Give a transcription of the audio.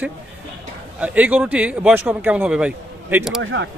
এই গরুটি বয়স কেমন হবে ভাই? এইটা?